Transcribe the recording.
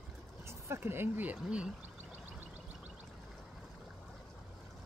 He's fucking angry at me.